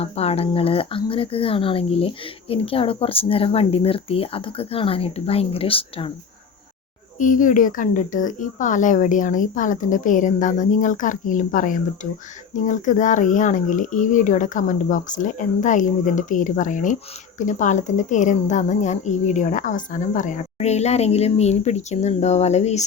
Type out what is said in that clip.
പാടങ്ങൾ അങ്ങനെയൊക്കെ കാണുകയാണെങ്കിൽ എനിക്കവിടെ കുറച്ച് നേരം വണ്ടി നിർത്തി അതൊക്കെ കാണാനായിട്ട് ഭയങ്കര ഇഷ്ടമാണ്. ഈ വീഡിയോ കണ്ടിട്ട് ഈ പാലം എവിടെയാണ്, ഈ പാലത്തിന്റെ പേരെന്താണെന്ന് നിങ്ങൾക്കാർക്കെങ്കിലും പറയാൻ പറ്റുമോ? നിങ്ങൾക്കിത് അറിയുകയാണെങ്കിൽ ഈ വീഡിയോയുടെ കമൻറ്റ് ബോക്സിൽ എന്തായാലും ഇതിന്റെ പേര് പറയണേ. പിന്നെ പാലത്തിന്റെ പേരെന്താണെന്ന് ഞാൻ ഈ വീഡിയോയുടെ അവസാനം പറയാം. പുഴയിൽ ആരെങ്കിലും മീൻ പിടിക്കുന്നുണ്ടോ, വല വീശുന്നുണ്ടോ?